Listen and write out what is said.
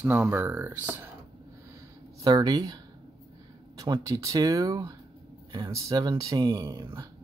Numbers 30, 22, and 17.